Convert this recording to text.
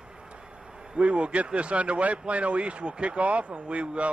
We will get this underway. Plano East will kick off, and we will